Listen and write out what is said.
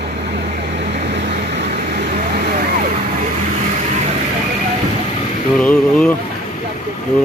Duro, duro, duro. Duro.